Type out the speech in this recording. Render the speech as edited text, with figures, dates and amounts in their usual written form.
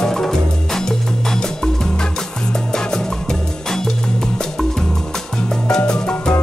(no speech)